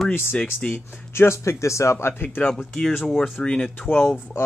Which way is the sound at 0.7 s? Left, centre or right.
Left.